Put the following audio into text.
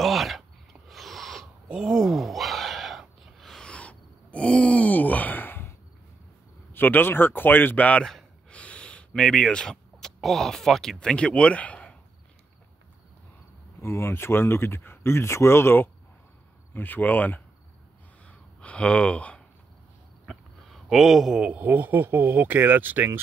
God. Oh. Ooh. So it doesn't hurt quite as bad, maybe as, oh, fuck, you'd think it would. Ooh, I'm swelling. Look at the swell, though. I'm swelling. Oh. Oh, okay, that stings.